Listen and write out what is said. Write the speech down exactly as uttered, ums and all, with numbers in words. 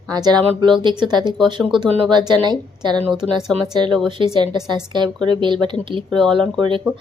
আর যারা আমার ব্লগ দেখছো তাদেরকে অসংখ্য ধন্যবাদ জানাই। যারা নতুন আছে আমার চ্যানেলে অবশ্যই চ্যানেলটা সাবস্ক্রাইব করে bell button click করে অল অন করে রেখো।